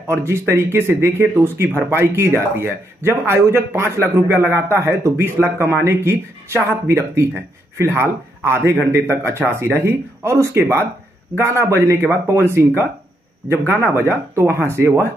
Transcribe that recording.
और जिस तरीके से देखे तो उसकी भरपाई की जाती है। जब आयोजक 5 लाख रुपया लगाता है तो 20 लाख कमाने की चाहत भी रखती है। फिलहाल आधे घंटे तक अक्षरा सिंह रही और उसके बाद गाना बजने के बाद पवन सिंह का जब गाना बजा तो वहां से वह।